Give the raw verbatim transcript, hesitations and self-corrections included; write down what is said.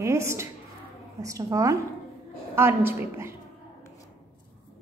Paste first of all orange paper.